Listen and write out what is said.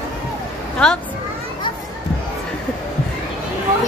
Oops.